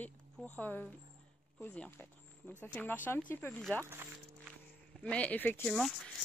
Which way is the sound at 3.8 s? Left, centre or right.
Right.